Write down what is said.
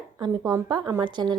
আমি পম্পা, আমার চ্যানেল।